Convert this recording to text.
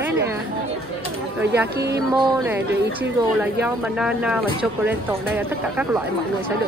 Nè, rồi yakiimo nè, rồi ichigo là do banana và chocolate. Đây là tất cả các loại mọi người sẽ được.